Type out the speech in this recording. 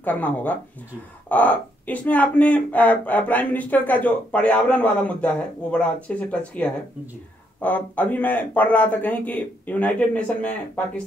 करना होगा। इसमें आपने प्राइम मिनिस्टर का जो पर्यावरण वाला मुद्दा है वो बड़ा अच्छे से टच किया है। अभी मैं पढ़ रहा था कहीं कि यूनाइटेड नेशन में पाकिस्तान।